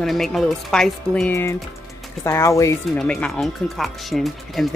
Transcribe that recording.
Gonna make my little spice blend because I always, you know, make my own concoction. And